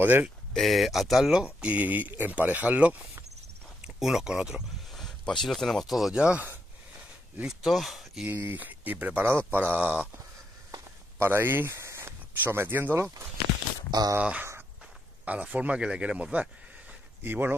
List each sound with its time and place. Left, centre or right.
0.0 s speech: right
0.5 s speech: centre; by 3.3 s right
3.8 s speech: centre
5.0 s speech: centre
7.4 s speech: centre
8.3 s speech: right
11.1 s speech: right
13.8 s speech: right
15.2 s speech: centre
17.2 s speech: right